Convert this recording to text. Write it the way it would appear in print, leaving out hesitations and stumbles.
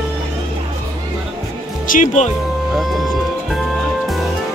Chiboy.